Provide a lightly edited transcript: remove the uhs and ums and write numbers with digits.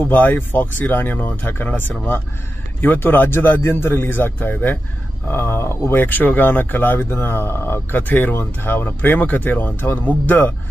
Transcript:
ಬಾಯ್ ಫಾಕ್ಸಿ ರಾಣಿ ಅನ್ನುವಂತಹ ಕನ್ನಡ ಸಿನಿಮಾ ಇವತ್ತು ರಾಜ್ಯದಾದ್ಯಂತ ರಿಲೀಸ್ ಆಗ್ತಾ ಇದೆ. ಒಬ್ಬ ಯಕ್ಷಗಾನ ಕಲಾವಿದನ ಕಥೆ ಇರುವಂತಹ, ಅವನ ಪ್ರೇಮ ಕಥೆ ಇರುವಂತಹ ಒಂದು ಮುಗ್ಧ